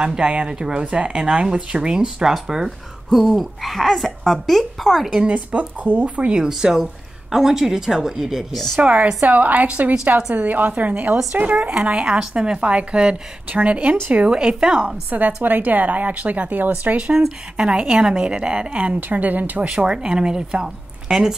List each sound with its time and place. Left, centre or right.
0.0 s speech: right; by 5.1 s centre
5.3 s speech: right; by 8.5 s centre
8.9 s speech: right
15.0 s speech: right
17.6 s speech: right
19.7 s speech: centre